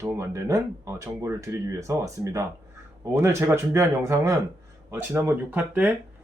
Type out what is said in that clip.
도움 안 되는 정보를 드리기 위해서 왔습니다. 오늘 제가 준비한 영상은 지난번 6화 때